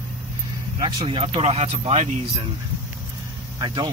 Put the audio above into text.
Actually, I thought I had to buy these, and I don't.